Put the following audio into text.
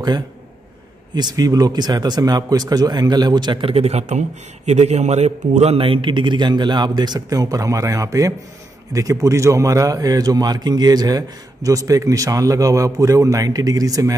है। इस V block की सहायता से मैं आपको इसका जो एंगल है वो चेक करके दिखाता हूँ। ये देखिए हमारे पूरा 90 डिग्री का एंगल है, आप देख सकते हैं ऊपर हमारा यहाँ पे देखिए पूरी जो हमारा जो मार्किंग गेज है, जो उस पर एक निशान लगा हुआ है पूरे वो 90 डिग्री से।